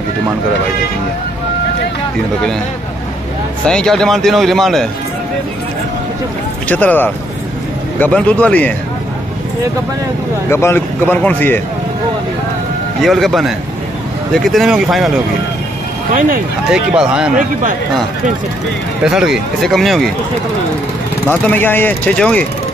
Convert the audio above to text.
Demand करा भाई, देखेंगे तीन बकरे हैं। सही क्या डिमांड तीनों की डिमांड है? 75,000। गब्बन दूध वाली है? गब्बन कौन सी है? ये वाली गब्बन है। ये कितने में होगी फाइनल होगी? फाइनल एक ही बात। हाँ ना, एक ही बात। हाँ 65 की, इससे कम नहीं होगी। दांतों में क्या है ये? 6 6 होंगी।